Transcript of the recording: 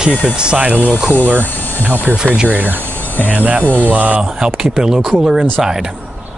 Keep it side a little cooler and help your refrigerator. And that will help keep it a little cooler inside.